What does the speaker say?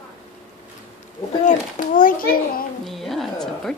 Open it. Yeah, it's a birthday.